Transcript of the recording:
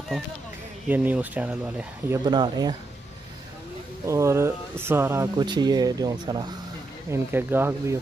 ये news channel वाले ये बना रहे हैं और सारा कुछ ये जो सा ना इनके गाहक भी।